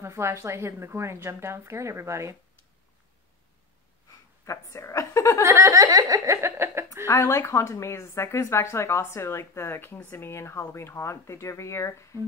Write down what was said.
My flashlight hid in the corner and jumped out and scared everybody. That's Sarah. I like haunted mazes. That goes back to like also like the Kings Dominion Halloween haunt they do every year.